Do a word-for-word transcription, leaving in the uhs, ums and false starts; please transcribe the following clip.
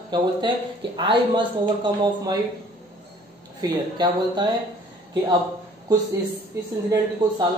क्या बोलते हैं कि I must overcome of my fear. क्या बोलता है कि अब कुछ इस इस इंसिडेंट के कुछ सालों।